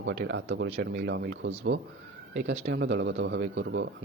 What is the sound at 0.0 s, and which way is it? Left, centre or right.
A man's voice, right.